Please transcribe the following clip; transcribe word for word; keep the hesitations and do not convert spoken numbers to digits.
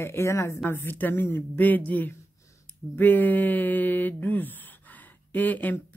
Eza na, na vitamine B deux, B douze et un.